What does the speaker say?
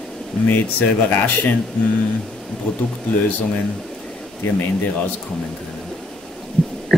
Mit sehr überraschenden Produktlösungen, die am Ende rauskommen können.